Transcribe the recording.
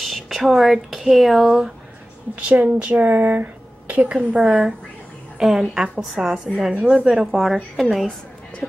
Chard, kale, ginger, cucumber, and applesauce, and then a little bit of water and nice.